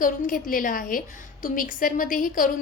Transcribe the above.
करून घेतलेलं आहे. तुम्ही मिक्सरमध्येही करून.